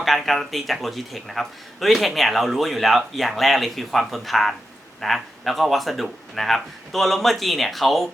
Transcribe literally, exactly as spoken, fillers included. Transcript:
การการันตีจาก Logitech นะครับ Logitech เนี่ยเรารู้อยู่แล้วอย่างแรกเลยคือความทนทานนะแล้วก็วัสดุนะครับ ตัว Romer G เนี่ยเขา